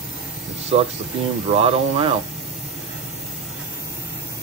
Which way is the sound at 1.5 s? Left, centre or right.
Centre.